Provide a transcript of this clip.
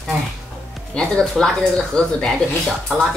哎，你看这个储垃圾的这个盒子本来就很小，它垃圾。